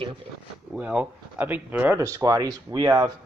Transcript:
Stupid. Well, I think for other squaddies, we have